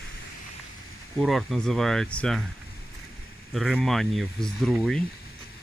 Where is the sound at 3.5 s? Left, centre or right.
Centre.